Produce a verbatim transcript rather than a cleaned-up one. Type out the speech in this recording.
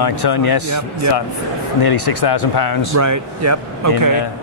Nine ton, yes. Yep, yep. Nearly six thousand pounds. Right, yep, okay. In, uh,